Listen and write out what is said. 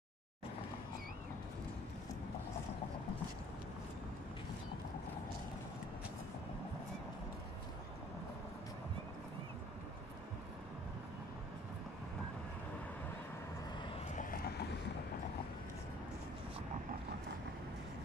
(no speech)